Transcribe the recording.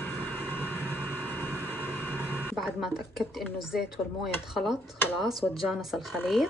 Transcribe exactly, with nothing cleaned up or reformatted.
بعد ما تأكدت إنه الزيت والموية اتخلط خلاص وتجانس الخليط.